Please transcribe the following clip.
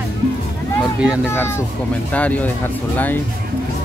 No olviden dejar sus comentarios, dejar su like.